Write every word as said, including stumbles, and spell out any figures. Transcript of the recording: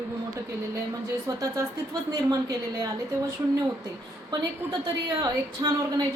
मोठं केलेलं आहे, म्हणजे स्वतःचं अस्तित्वच निर्माण केलेलं आहे. आले तेव्हा शून्य होते, पण एक कुठंतरी अ, एक छान ऑर्गनायझेशन.